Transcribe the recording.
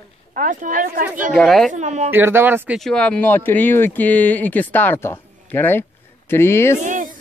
Aš noriu, kad Gerai. Ir dabar skaičiuojam nuo 3 iki starto. Gerai? 3.